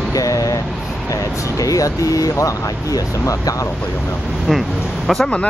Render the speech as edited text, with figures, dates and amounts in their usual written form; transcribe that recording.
嘅自己嘅一啲可能 ideas 咁啊加落去咁樣。嗯，我想問咧。